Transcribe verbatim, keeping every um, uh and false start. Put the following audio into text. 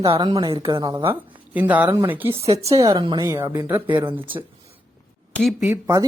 இந்த அரண்மனை இருக்கிறதுனால தான் இந்த அரண்மனைக்கு செச்சை அரண்மனை அப்படின்ற பேர் வந்துச்சு. கிபி.